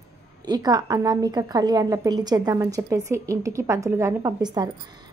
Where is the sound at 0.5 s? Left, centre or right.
Centre.